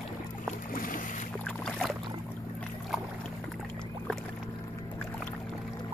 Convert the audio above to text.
(no speech)